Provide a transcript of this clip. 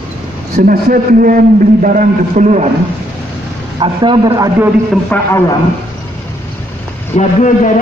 Semasa keluar membeli barang keperluan atau berada di tempat awam, jaga jarak.